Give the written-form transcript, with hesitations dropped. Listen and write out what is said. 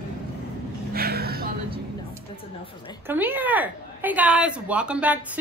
Apology, no, that's enough for me. Come here. Hey guys, welcome back to